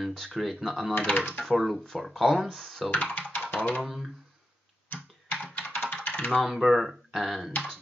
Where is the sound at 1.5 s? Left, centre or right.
Centre.